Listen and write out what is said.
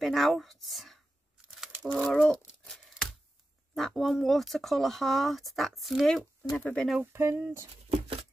been out. Floral. That one, watercolour heart, that's new, never been opened.